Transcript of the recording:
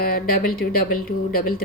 2222 33.